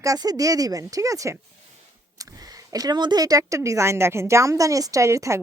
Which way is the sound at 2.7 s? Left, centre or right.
Right.